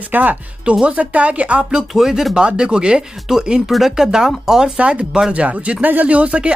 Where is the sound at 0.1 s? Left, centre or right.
Right.